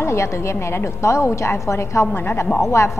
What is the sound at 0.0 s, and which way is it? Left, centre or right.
A woman's voice, left.